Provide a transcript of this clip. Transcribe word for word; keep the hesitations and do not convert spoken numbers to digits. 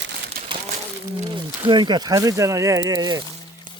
음, 그러니까 다르잖아. 예, 예, 예.